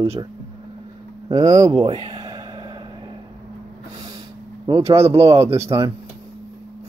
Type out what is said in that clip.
Loser. Oh boy. We'll try the blowout this time.